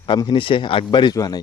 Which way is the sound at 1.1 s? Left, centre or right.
Left.